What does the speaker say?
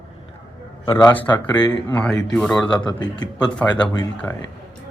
राज ठाकरे महायुतीबरोबर जातात, ते कितपत फायदा होईल काय?